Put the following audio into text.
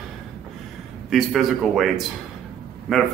These physical weights, metaphorically.